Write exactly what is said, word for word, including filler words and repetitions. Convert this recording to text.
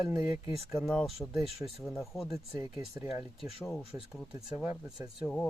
Якийсь канал, що десь щось винаходиться, якесь реаліті-шоу, щось крутиться, вертиться. Цього.